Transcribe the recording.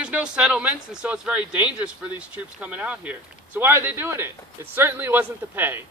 There's no settlements, and so it's very dangerous for these troops coming out here. So why are they doing it? It certainly wasn't the pay.